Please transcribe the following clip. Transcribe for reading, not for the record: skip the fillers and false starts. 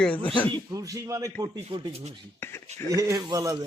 খুশি খুশি মানে কোটি কোটি খুশি, এ বলা যায়।